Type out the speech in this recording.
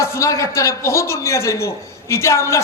চুনারুঘাটটারে বহুদূর নিয়ে যাইবো। এটা আমরা।